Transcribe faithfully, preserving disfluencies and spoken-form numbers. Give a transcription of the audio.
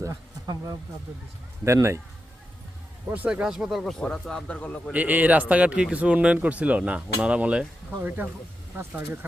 আমরা আবদার দিছি। দেন নাই? করছে, একটা হাসপাতাল করছে। ওরা তো আবদার করলো। এ- এই রাস্তাঘাট কি কিছু উন্নয়ন করছিল না ওনারা বলে? হ্যাঁ, এটা রাস্তা আগে।